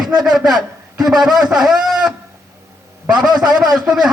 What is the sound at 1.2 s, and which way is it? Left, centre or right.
Speech, centre.